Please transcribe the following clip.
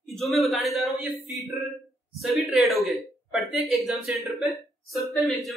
कि जो मैं बताने जा रहा हूँ ये फीटर सभी ट्रेड हो गए, प्रत्येक एग्जाम सेंटर पे 70 मैक्सिमम।